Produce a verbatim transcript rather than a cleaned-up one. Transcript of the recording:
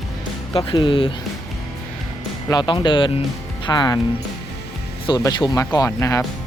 ก็คือ เราต้องเดินผ่าน ศูนย์ประชุมมาก่อนนะครับ